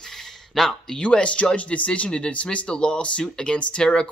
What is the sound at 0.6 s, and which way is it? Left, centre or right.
Speech, centre.